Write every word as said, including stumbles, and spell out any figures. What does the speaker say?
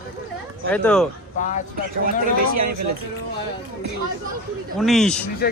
এই তো। বেশি আমি ফেলেছি। উনিশ।